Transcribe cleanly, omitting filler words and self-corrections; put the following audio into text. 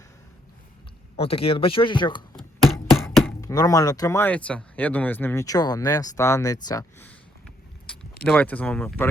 Отакий от бачочок. Нормально тримається. Я думаю, з ним нічого не станеться. Давайте з вами.